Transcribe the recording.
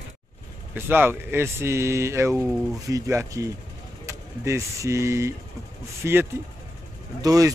Pessoal, esse é o vídeo aqui desse Fiat.